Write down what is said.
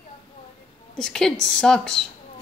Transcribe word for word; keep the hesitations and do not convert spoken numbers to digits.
This kid sucks.